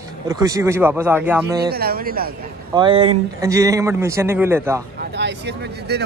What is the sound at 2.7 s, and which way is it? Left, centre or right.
A man's voice, centre.